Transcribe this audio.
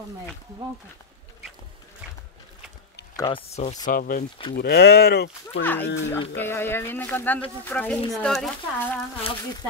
Me equivoco. Casos aventureros, pues. Ay, Dios, que ya viene contando sus propias historias. Pasada, aquí está.